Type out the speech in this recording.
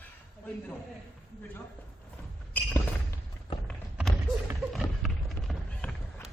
힘들어. 힘들죠?